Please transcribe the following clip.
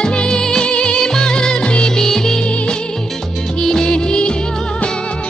මල් පිබිදේ හිනහිලා.